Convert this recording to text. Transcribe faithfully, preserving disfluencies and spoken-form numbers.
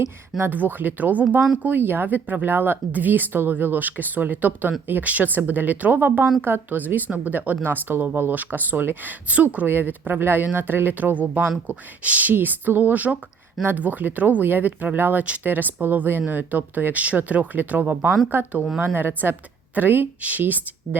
На двохлітрову банку я відправляла дві столові ложки солі. Тобто, якщо це буде літрова банка, то, звісно, буде одна столова ложка солі. Цукру я відправляю на трилітрову банку шість ложок, на двохлітрову я відправляла чотири з половиною. Тобто, якщо трьохлітрова банка, то у мене рецепт три, шість, дев'ять.